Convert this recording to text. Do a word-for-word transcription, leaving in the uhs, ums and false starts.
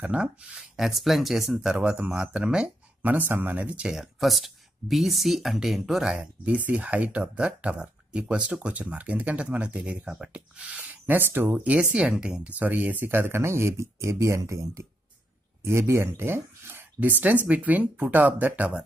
కన్నా. ఎక్స్ప్లెయిన్ చేసిన తర్వాత మాత్రమే మనం సమ్ అనేది చేయాలి. ఫస్ట్ బీసీ అంటే ఏంటో రాయాలి. B C height of the tower equals to question mark, ఎందుకంటే అది మనకు తెలియదు కాబట్టి. నెక్స్ట్ ఏసీ అంటే ఏంటి? సారీ, ఏసీ కాదు కన్నా ఏబి. ఏబి అంటే ఏంటి? ఏబి అంటే distance between foot of the tower.